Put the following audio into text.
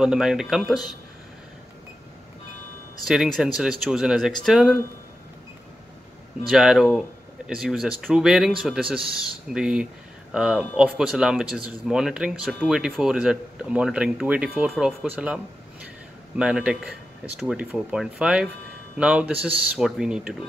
On the magnetic compass, steering sensor is chosen as external, gyro is used as true bearing. So this is the off course alarm which is monitoring. So 284 is at monitoring 284 for off course alarm. Magnetic is 284.5. Now this is what we need to do.